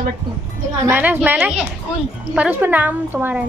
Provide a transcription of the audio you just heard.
मैंने पर उस पर नाम तुम्हारा है।